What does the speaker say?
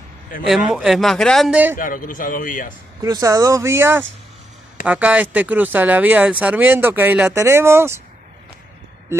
Es más grande. Claro, cruza dos vías. Cruza dos vías. Acá este cruza la vía del Sarmiento, que ahí la tenemos.